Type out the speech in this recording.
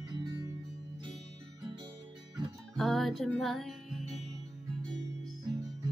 Our demise.